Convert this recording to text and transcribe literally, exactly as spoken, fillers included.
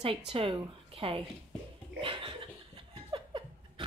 Take two. Okay.